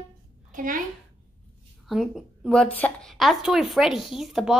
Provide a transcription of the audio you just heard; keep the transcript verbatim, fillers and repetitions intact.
Can I? Um, well, t- ask Toy Freddy. He's the boss.